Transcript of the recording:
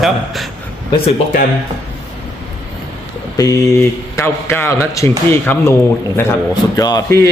หนังสือโปรแกรม ปี 99 นัดชิงที่คัมป์นูนะครับ โอ้โหสุดยอด ที่